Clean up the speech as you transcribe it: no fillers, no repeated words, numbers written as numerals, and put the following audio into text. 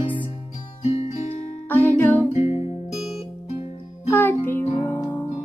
I know I'd be wrong.